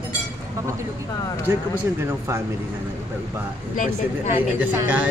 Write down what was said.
Papatulugin ko. Diyan, kumusta yung ganong family na iba-iba? Blended family. May andyan si